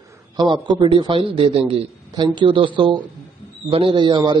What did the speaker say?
हम आपको PDF file दे देंगे। Thank you दोस्तों, बने रहिए हमारे।